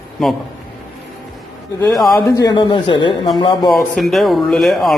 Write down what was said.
നോക്കാം. ഇത് ആദ്യം ചെയ്യേണ്ടതെന്ന് വെച്ചാൽ നമ്മൾ ആ ബോക്സിന്റെ ഉള്ളിലെ